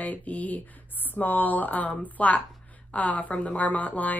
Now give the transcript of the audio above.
The small flap from the Marmont line.